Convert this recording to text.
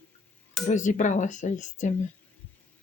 Розібралася із цими.